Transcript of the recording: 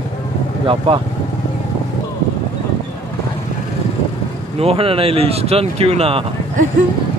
ಯಪ್ಪ ನೋಡೋಣ ಇಲ್ಲಿ ಇಷ್ಟೊಂದು ಕ್ಯೂನಾ.